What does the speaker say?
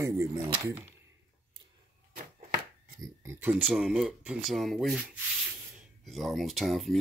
With now, people. I'm putting some up, putting some away. It's almost time for me.